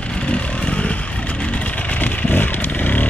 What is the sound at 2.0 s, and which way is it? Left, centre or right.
Vehicle, left.